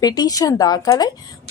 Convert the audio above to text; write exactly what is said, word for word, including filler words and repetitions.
Petition దాఖలై.